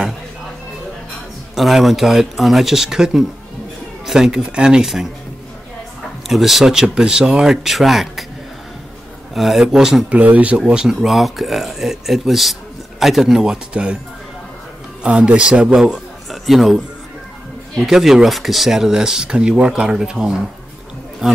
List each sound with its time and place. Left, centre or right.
1.5 s speech: centre
6.2 s speech: centre
9.3 s speech: centre
10.1 s speech: right
10.6 s speech: centre
15.0 s speech: centre
15.7 s a man's voice: centre
17.8 s speech: centre